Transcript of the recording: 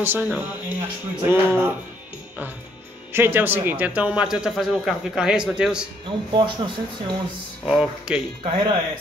Condições não. Em atitude desagradável. Ah. Gente, é o seguinte, então o Matheus tá fazendo um carro que carro é esse, Matheus? É um Porsche 911. Ok. Carrera.